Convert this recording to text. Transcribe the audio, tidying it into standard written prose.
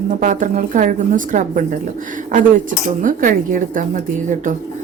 പാത്രങ്ങൾ കഴുകുന്ന സ്ക്രബ് ഉണ്ടല്ലോ, അത് വെച്ചിട്ടൊന്ന് കഴുകിയെടുത്താൽ മതി കേട്ടോ.